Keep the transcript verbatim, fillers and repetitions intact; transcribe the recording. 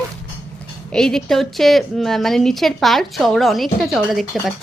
এই দিকটা হচ্ছে মানে নিচের পাড় চওড়া, অনেকটা চওড়া দেখতে পাচ্ছ।